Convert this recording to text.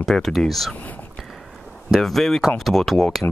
Compared to these. They're very comfortable to walk in.